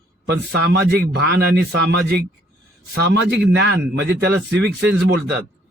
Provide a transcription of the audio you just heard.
पण सामाजिक भान आणि सामाजिक सामाजिक ज्ञान, म्हणजे त्याला सिविक सेन्स बोलतात.